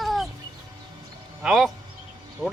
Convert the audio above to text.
આવો.